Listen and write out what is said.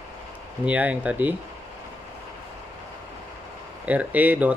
Ini ya yang tadi re.